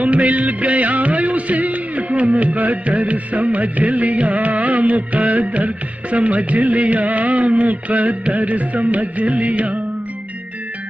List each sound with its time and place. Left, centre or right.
0.0 s music: right